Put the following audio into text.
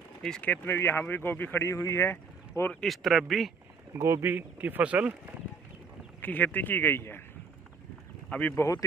इस खेत में भी यहाँ भी गोभी खड़ी हुई है और इस तरफ भी गोभी की फसल की खेती की गई है। अभी बहुत।